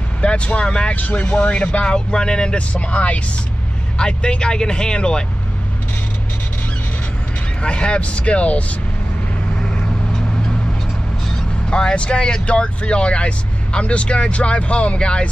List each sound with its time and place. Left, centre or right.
0.2 s speech: left
0.9 s speech: left
2.7 s speech: left
4.0 s speech: left
7.6 s speech: left
11.7 s speech: left